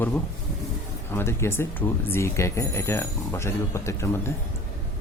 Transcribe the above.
করব। আমাদের কি আছে? Two G K K, এটা বসাই দিব প্রত্যেকটার মধ্যে।